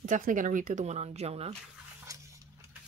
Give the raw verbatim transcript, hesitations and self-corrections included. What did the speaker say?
Definitely gonna read through the one on Jonah.